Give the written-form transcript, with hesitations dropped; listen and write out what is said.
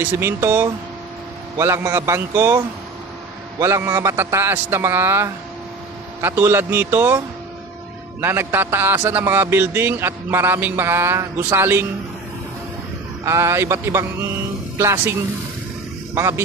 Simento, walang mga bangko, walang mga matataas na mga katulad nito na nagtataasan ng mga building at maraming mga gusaling iba't ibang klaseng mga.